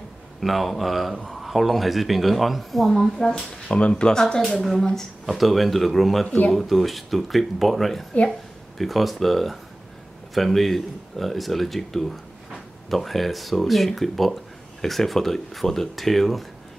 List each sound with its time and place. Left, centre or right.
0.4 s speech: centre
3.6 s speech: left
5.2 s speech: centre
6.2 s speech: left
6.5 s speech: centre